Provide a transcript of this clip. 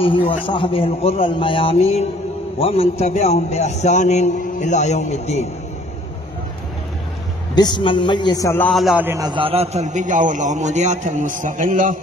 وصحبه الغر الميامين ومن تبعهم بإحسان إلى يوم الدين. باسم المجلس الأعلى لنظارات البجع والعموديات المستقلة.